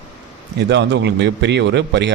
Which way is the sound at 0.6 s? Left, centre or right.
Right.